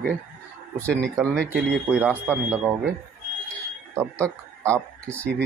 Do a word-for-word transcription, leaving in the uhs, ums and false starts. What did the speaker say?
उसे निकलने के लिए कोई रास्ता नहीं लगाओगे, तब तक आप किसी भी।